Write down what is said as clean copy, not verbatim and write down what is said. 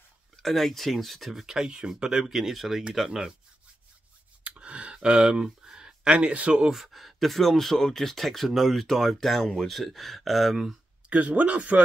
an 18 certification, but there again, Italy, you don't know. And it sort of, the film sort of just takes a nosedive downwards. Because when I